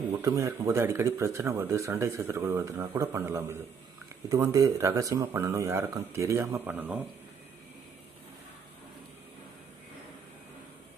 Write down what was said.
ஒற்றுமையாக இருக்கும்போது அடிக்கடி பிரச்சனை வருது, சண்டை சச்சரவுகள் வருதுன்னா கூட பண்ணலாம். இது வந்து ரகசியமாக பண்ணணும், யாருக்கும் தெரியாமல் பண்ணணும்.